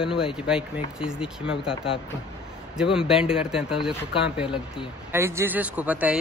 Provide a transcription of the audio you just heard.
तनु भाई की बाइक में एक चीज़ दिखी, मैं बताता आपको। जब हम बेंड करते हैं तब देखो कहाँ पे लगती है। जिस जिसको पता है।